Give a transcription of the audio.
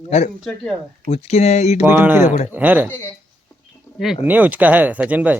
અરે, ઉચકીને ઈટ બીટ મૂકી દે પડે. હે રે, નહીં ઉચકા હે સચિનભાઈ.